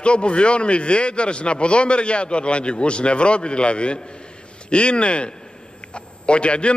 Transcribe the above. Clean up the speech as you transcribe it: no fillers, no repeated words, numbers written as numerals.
Αυτό που βιώνουμε ιδιαίτερα στην από εδώ μεριά του Ατλαντικού, στην Ευρώπη δηλαδή, είναι ότι αντί